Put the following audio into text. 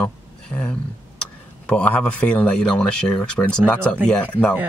But I have a feeling that you don't want to share your experience, and that's no.